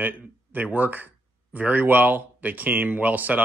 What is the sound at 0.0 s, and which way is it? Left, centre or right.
Speech, right.